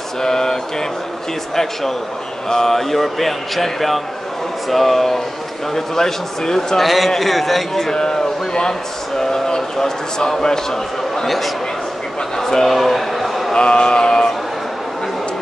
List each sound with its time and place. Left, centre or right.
0.2 s a man's voice: centre
6.8 s a man's voice: centre
7.8 s speech: left
11.2 s a man's voice: centre
12.4 s a sound: centre
12.6 s a sound: centre
13.6 s speech: left